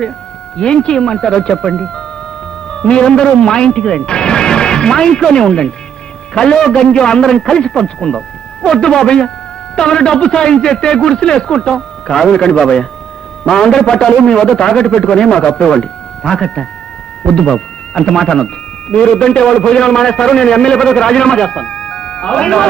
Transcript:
ఏం చేయమంటారో చెప్పండి. మీరందరూ మా ఇంటికి రండి, మా ఇంట్లోనే ఉండండి. కలో గంజో అందరం కలిసి పంచుకుందాం. వద్దు బాబయ్య, తమరు డబ్బు సాయం చేస్తే గుడిసెలు వేసుకుంటాం. కాదనకండి బాబయ్య, మా అందరి పట్టాలు మీ వద్ద తాకట్టు పెట్టుకుని మాకు అప్పివ్వండి. తాకట్ట వద్దు బాబు, అంత మాట అనొద్దు. మీరు వద్దంటే వాళ్ళు భోజనాలు మానేస్తారు. నేను ఎమ్మెల్యే పదవికి రాజీనామా చేస్తాను.